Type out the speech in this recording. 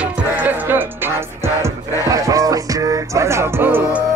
Mas cara do trap, ok, coisa boa.